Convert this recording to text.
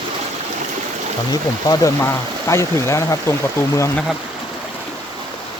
ตอนนี้ผมก็เดินมาใกล้จะถึงแล้วนะครับ ตรงประตูเมืองนะครับ